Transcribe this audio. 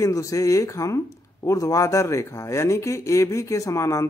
बिंदु से एक हम ऊर्ध्वाधर रेखा यानी कि AB के समानांतर।